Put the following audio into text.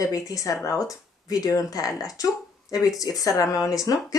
ቤት የሰራሁት ቪዲዮን ታያላችሁ። ቤት ውስጥ የተሰራ ማዮኔዝ ነው ግን።